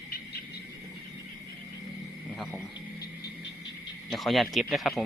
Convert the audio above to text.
นี่ครับผม เดี๋ยวขออนุญาตเก็บด้วยครับผม